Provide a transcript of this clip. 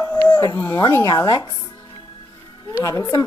Good morning, Alex. Having some